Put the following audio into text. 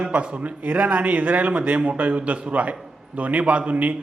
पासून इराण आणि इस्रायलमध्ये मोठं युद्ध सुरू आहे. दोन्ही बाजूंनी.